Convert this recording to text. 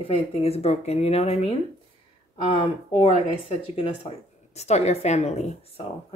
If anything is broken, you know what I mean? Or like I said, you're going to start your family. So.